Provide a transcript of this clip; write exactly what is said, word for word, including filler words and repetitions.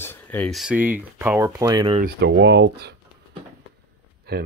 A C, power planers, DeWalt, and